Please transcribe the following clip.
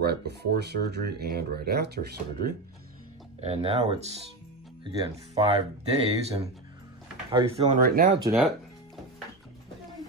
Right before surgery and right after surgery. And now it's, again, 5 days. And how are you feeling right now, Jeanette? Feeling